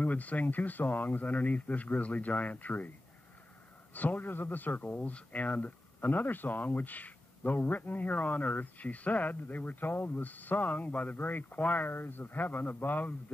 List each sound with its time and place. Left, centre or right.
0.0 s speech: left
3.9 s speech: left